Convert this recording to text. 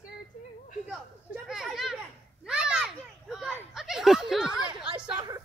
Scared too. You go. Jump as high as you can. 9. You got it. Okay. I saw her.